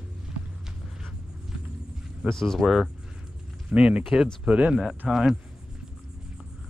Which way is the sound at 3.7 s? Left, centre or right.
Right.